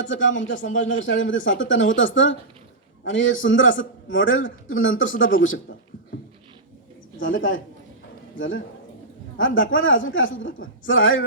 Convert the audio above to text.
काम आमच्या संभाजीनगर शाळेमध्ये सातत्यानं होत असतं आणि हे सुंदर असं मॉडेल तुम्ही नंतर सुद्धा बघू शकता. झालं काय? झालं? हां, दाखवा ना, अजून काय असेल तर दाखवा सर. आहे.